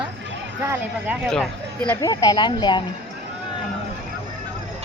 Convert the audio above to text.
झालंय बघा, हे बघा. तिला भेटायला आणले आम्ही. आणि.